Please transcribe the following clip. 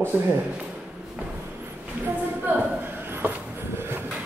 What's in here? There's a book.